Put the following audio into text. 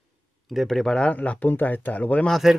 de preparar las puntas estas. Lo podemos hacer.